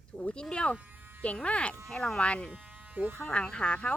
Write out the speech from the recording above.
ถูชิ้นเดียว เก่งมาก ให้รางวัล ถูข้างหลังขาเขา